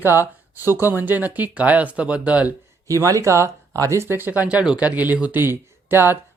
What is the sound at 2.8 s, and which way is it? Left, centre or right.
Speech, right.